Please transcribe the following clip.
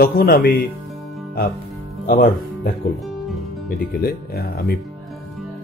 তখন আমি আবার ব্যাক করলাম মেডিকেলে। আমি।